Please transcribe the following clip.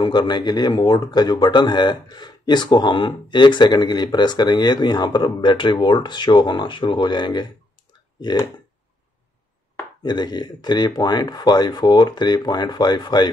करने के लिए मोड का जो बटन है इसको हम 1 सेकंड के लिए प्रेस करेंगे तो यहाँ पर battery volt show होना शुरू हो जाएंगे। ये देखिए 3.54, 3.55।